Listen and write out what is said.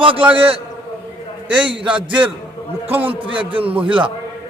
অবাক লাগে, এই রাজ্যের মুখ্যমন্ত্রী একজন মহিলা।